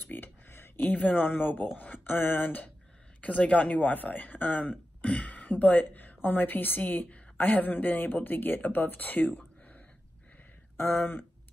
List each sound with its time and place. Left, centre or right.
0.1 s a sound: left
0.7 s a woman's voice: left
9.3 s whispering: left
10.8 s speech: left